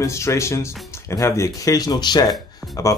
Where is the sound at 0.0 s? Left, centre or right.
Centre.